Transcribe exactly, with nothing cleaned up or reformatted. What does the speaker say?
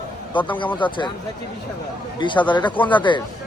দরদাম কেমন চাচ্ছে? বিশ হাজার। এটা কোন জাতের?